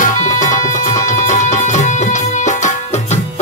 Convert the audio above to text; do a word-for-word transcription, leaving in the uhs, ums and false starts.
(no speech)